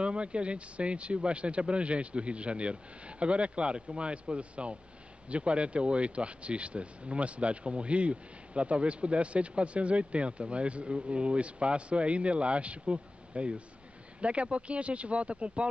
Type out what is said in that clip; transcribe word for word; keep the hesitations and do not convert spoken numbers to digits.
Que a gente sente bastante abrangente do Rio de Janeiro. Agora, é claro que uma exposição de quarenta e oito artistas numa cidade como o Rio, ela talvez pudesse ser de quatrocentos e oitenta, mas o, o espaço é inelástico, é isso. Daqui a pouquinho a gente volta com o Paulo.